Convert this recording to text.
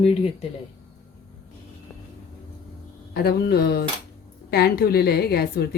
मीठ घेतलेलं आहे. आता आपण पॅन ठेवलेलं आहे गॅसवरती.